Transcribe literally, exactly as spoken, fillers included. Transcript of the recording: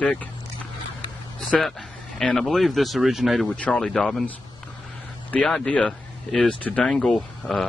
Stick set, and I believe this originated with Charlie Dobbins. The idea is to dangle uh,